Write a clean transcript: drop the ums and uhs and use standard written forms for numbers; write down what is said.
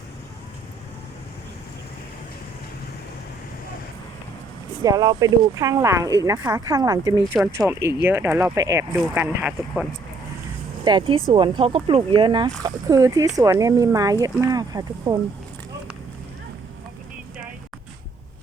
เดี๋ยวเราไปดูข้างหลังอีกนะคะ ข้างหลังจะมีชวนชมอีกเยอะ เดี๋ยวเราไปแอบดูกันค่ะทุกคน แต่ที่สวนเขาก็ปลูกเยอะนะ คือที่สวนเนี่ยมีไม้เยอะมากค่ะทุกคน